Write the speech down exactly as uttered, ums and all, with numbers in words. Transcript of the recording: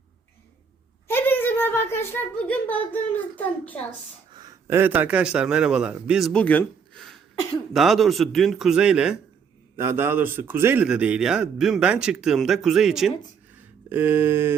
Hepinize merhaba arkadaşlar. Bugün balıklarımızı tanıtacağız. Evet arkadaşlar, merhabalar. Biz bugün, daha doğrusu dün Kuzey'le, daha doğrusu Kuzey'le de değil ya. Dün ben çıktığımda Kuzey için Evet. e,